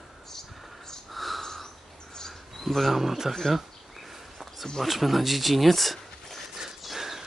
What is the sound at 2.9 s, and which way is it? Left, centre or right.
Speech, centre.